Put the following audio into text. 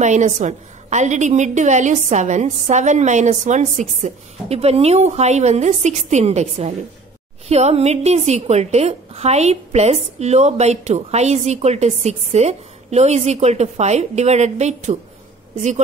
Minus 1. Already mid value 7, 7 minus 1 6. இப்போ new high வந்து sixth index value. Here mid is equal to high plus low by 2. High is equal to 6, low is equal to 5 divided by 2 is equal.